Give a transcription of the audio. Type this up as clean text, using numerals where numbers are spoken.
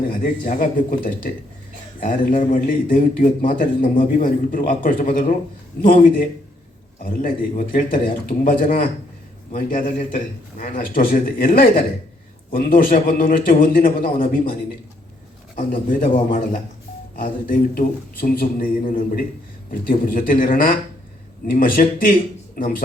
ಅದೇ ಜಾಗ ಬೇಕು ಅಂತ ಅಷ್ಟೇ. ಯಾರೆಲ್ಲರೂ ಮಾಡಲಿ. ದಯವಿಟ್ಟು ಇವತ್ತು ಮಾತಾಡಿದ್ರು ನಮ್ಮ ಅಭಿಮಾನಿಗಳಿಬ್ಬರು ಆಕ್ರೋಶ ಮಾತಾಡೋರು, ನೋವಿದೆ ಅವರೆಲ್ಲ ಇದೆ. ಇವತ್ತು ಹೇಳ್ತಾರೆ ಯಾರು ತುಂಬ ಜನ ಮೀಡಿಯಾದಲ್ಲಿ ಹೇಳ್ತಾರೆ, ನಾನು ಅಷ್ಟು ವರ್ಷ ಇದ್ದೆ, ಎಲ್ಲ ಇದ್ದಾರೆ. ಒಂದು ವರ್ಷ ಬಂದವನು ಅಷ್ಟೇ, ಒಂದಿನ ಬಂದು ಅವನ ಅಭಿಮಾನಿನೇ, ಅವನ ಭೇದ ಭಾವ ಮಾಡಲ್ಲ. ಆದರೆ ದಯವಿಟ್ಟು ಸುಮ್ಮನೆ ಏನೋ ಅನ್ಬೇಡಿ. ಪ್ರತಿಯೊಬ್ಬರ ಜೊತೆಲಿರೋಣ. ನಿಮ್ಮ ಶಕ್ತಿ ನಮ್ಮ.